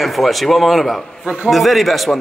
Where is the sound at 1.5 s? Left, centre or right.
Centre.